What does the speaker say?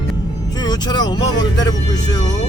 지금 이 차량 어마어마하게 때려붓고 있어요.